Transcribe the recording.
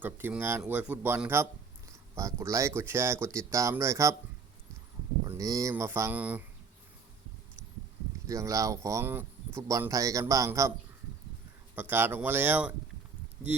กับทีมงานอวยฟุตบอลครับ ฝากกดไลค์กดแชร์กดติดตามด้วยครับ วันนี้มาฟัง เรื่องราวของฟุตบอลไทยกันบ้างครับ ประกาศออกมาแล้ว